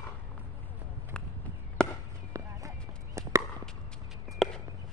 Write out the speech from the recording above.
Got it.